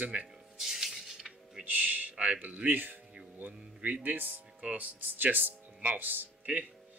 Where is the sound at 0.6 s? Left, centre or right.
Centre.